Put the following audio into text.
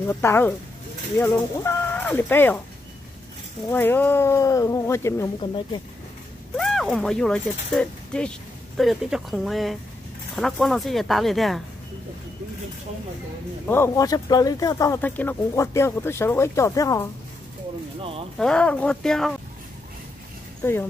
Người ta giờ luôn quá đi bé rồi. Ôi ơi, ngồi trên mình không cần đấy chứ. Là ông mà vô lại chứ tôi cho không ấy, nó có nó sẽ ta lại thế. Ờ, ngồi sắp lại theo tao thấy cái nó cũng qua tiêu của tôi sợ nó ấy cho thế hả? Ờ, qua tiêu. Tôi.